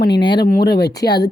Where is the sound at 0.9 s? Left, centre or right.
Centre.